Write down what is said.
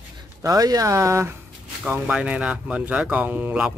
Tới còn bài này nè, mình sẽ còn lọc.